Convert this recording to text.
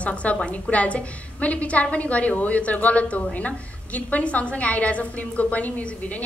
सक्छ भन्ने कुरा चाहिँ मैले विचार पनि गरेँ। हो, यो त गलत हो, होइन? गीत पनि सँगसँगै आइरहेछ, फिल्मको पनि म्युजिक भिडियो नि।